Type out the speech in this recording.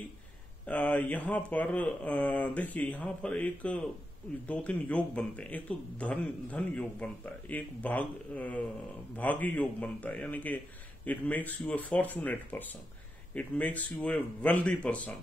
यहाँ पर देखिए, यहाँ पर एक दो तीन योग बनते हैं। एक तो धन योग बनता है, एक भाग्य योग बनता है, यानी कि it makes you a fortunate person, it makes you a wealthy person.